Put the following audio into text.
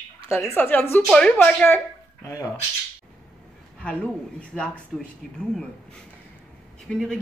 Dann ist das ja ein super Übergang. Naja. Hallo, ich sag's durch die Blume. Ich bin die